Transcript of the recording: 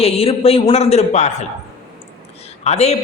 இருப்பை உணர்ந்திருப்பார்கள். அதே